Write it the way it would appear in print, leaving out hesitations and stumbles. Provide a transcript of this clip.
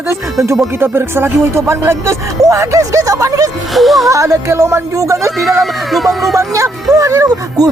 Guys, dan coba kita periksa lagi. Wah, itu apaan lagi guys? Wah guys, apaan guys? Wah, ada keloman juga guys di dalam lubang-lubangnya. Wah, ini.